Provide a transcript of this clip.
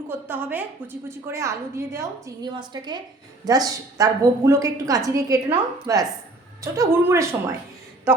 করতে হবে, কুচি কুচি করে আলু দিয়ে দাও চিংড়ি মাছটাকে, জাস্ট তার গোপগুলোকে একটু কাঁচি দিয়ে কেটে নাও, ব্যাস। ছোটো হুড়মুড়ের সময়।